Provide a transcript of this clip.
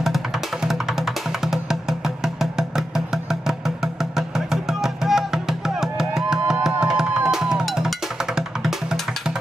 (no speech)